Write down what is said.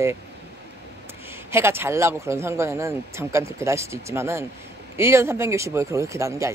해가 잘 나고 그런 상관에는 잠깐 그렇게 날 수도 있지만은 1년 365일 그렇게 나는 게.